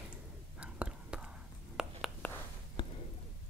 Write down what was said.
Ancora un po'.